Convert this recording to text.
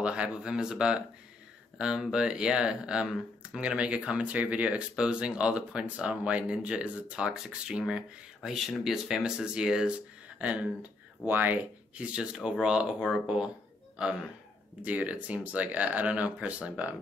The hype of him is about. But yeah, I'm gonna make a commentary video exposing all the points on why Ninja is a toxic streamer, why he shouldn't be as famous as he is, and why he's just overall a horrible dude. It seems like, I don't know personally, but I'm